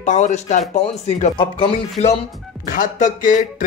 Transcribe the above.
Power star Pawan Singh का upcoming film घातक के।